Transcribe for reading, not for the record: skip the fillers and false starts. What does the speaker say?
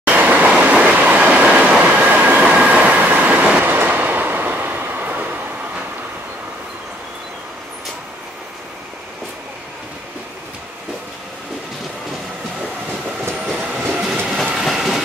(no speech)